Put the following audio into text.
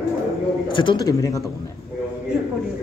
瀬戸の時は見れんかったもんね。いや、これ。